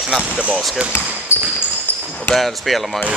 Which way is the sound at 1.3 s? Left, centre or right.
Left.